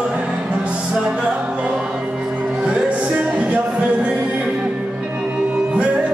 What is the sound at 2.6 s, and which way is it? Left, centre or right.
Music, centre.